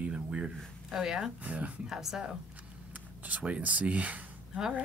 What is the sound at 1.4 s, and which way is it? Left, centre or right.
Speech, right.